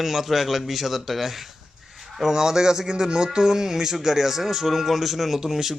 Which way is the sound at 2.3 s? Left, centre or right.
Centre.